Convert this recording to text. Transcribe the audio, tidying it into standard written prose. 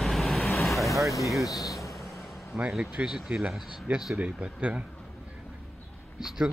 I hardly used my electricity yesterday, but it's still